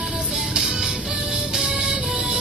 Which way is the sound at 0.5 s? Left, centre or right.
Centre.